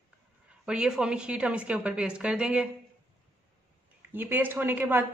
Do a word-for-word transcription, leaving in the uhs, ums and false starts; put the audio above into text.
और ये foamic sheet हम इसके ऊपर पेस्ट कर देंगे। ये पेस्ट होने के बाद।